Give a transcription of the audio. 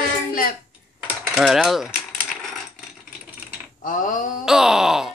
Flip. All right. Oh. Oh.